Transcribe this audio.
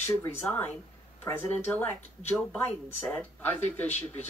Should resign, President-elect Joe Biden said, I think they should be.